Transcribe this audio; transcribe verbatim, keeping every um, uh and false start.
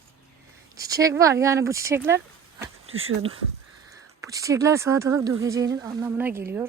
Çiçek var. Yani bu çiçekler düşüyordu. Bu çiçekler salatalık dökeceğinin anlamına geliyor.